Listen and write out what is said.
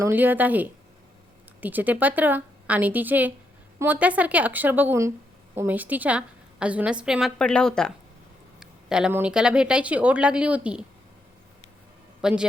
लिहित आहे. तिचे ते पत्र आणि तिचे मोत्यासारखे अक्षर बघून उमेश तिच्या अजूनच प्रेमात पडला होता. त्याला मोनिकाला भेटायची ओढ लागली होती. पण.